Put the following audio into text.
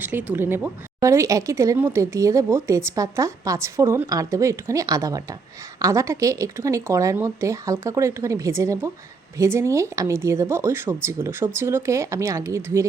আসলেই তুলে নেব। এবার ওই একই তেলের মধ্যে দিয়ে দেবো তেজপাতা, পাঁচফোড়ন আর দেবো একটুখানি আদা বাটা। আদাটাকে একটুখানি কড়াইয়ের মধ্যে হালকা করে একটুখানি ভেজে নেব। ভেজে নিয়েই আমি দিয়ে দেবো ওই সবজিগুলো। সবজিগুলোকে আমি আগেই ধুয়ে।